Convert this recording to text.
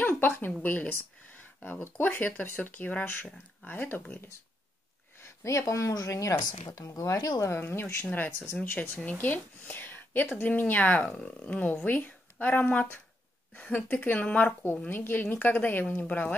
Он пахнет Бейлис. Вот кофе это все-таки Ив Роше, а это Бейлис. Но я, по-моему, уже не раз об этом говорила. Мне очень нравится замечательный гель. Это для меня новый аромат. Тыквенно-морковный гель. Никогда я его не брала.